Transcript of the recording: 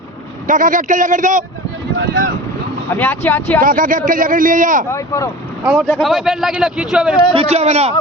কাকাকে একটা জ্যাকেট দাও। আমি আছি আছি। কাকাকে একটা জ্যাকেট নিয়ে যা। আমার সবাই বেল লাগিল, কিছু হবে না। কিচ্ছু হবে না।